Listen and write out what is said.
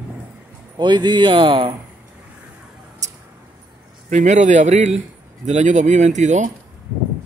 Hoy día 1 de abril del año 2022.